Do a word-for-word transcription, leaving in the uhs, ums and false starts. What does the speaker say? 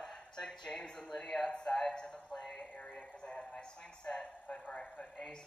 Took James and Lydia outside to the play area because I had my swing set, but or I put a